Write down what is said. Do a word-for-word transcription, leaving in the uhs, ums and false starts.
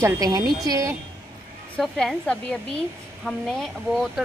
चलते हैं नीचे। सो फ्रेंड्स, अभी अभी हमने वो तो।